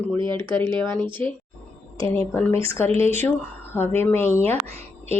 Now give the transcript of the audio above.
ડુંગળી એડ કરી લેવાની છે, તેને પણ મિક્સ કરી લઈશું. હવે મેં અહીંયા